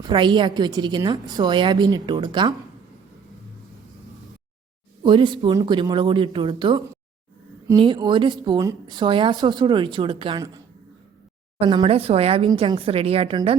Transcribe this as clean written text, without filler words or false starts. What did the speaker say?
Fry ആക്കി വെച്ചിരിക്കുന്ന soybean ഇട്ട് കൊടുക്കാം. 1 സ്പൂൺ കുരുമുളക് പൊടി ഇട്ട് കൊടുത്തു. ഇനി 1 spoon soya sauce കൂടെ ഒഴിച്ചു കൊടുക്കുകയാണ്. അപ്പോൾ നമ്മുടെ soybean chunks ready ആയിട്ടുണ്ട്.